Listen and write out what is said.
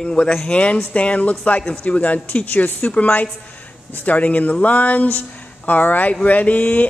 What a handstand looks like, and we're going to teach your supermites, starting in the lunge. All right, ready?